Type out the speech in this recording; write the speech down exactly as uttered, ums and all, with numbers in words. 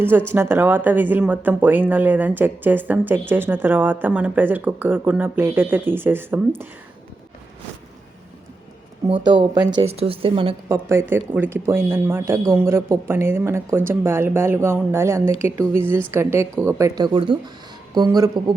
Whistles వచ్చిన తర్వాత whistle మొత్తం పోయిందో లేదని చెక్ చేస్తాం. చెక్ చేసిన తర్వాత మనం ప్రెషర్ కుక్కర్కున్న ప్లేట్ అయితే తీసేస్తాం. మూత ఓపెన్ చేసి చూస్తే మనకు పప్పు అయితే ఉడికిపోయిందనమాట. గోంగూర పప్పు అనేది మనకు కొంచెం బ్యాలు బ్యాలుగా ఉండాలి, అందుకే టూ విజిల్స్ కంటే ఎక్కువగా పెట్టకూడదు. గోంగూర పప్పు.